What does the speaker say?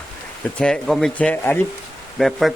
จะแชะก็ไม่แชะ อันนี้แบบไป